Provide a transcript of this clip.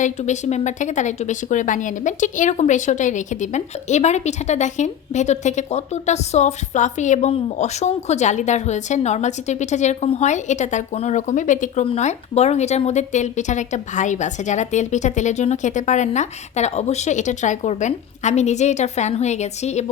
একটু বেশি মেম্বার থাকে তারা একটু বেশি করে বানিয়ে নেবেন, ঠিক এরকম রেশিওটাই রেখে দিবেন। এবারে পিঠাটা দেখেন ভেতর থেকে কতটা সফট, ফ্লাফি এবং অসংখ্য জালিদার হয়েছে। নর্মাল চিতই পিঠা যেরকম হয় এটা তার কোনো রকমই ব্যতিক্রম নয়, বরং এটার মধ্যে তেল পিঠার একটা ভাইব আছে। যারা তেল পিঠা তেলের জন্য খেতে পারেন না তারা অবশ্যই এটা ট্রাই করবেন। আমি নিজেই এটার ফ্যান হয়ে গেছি।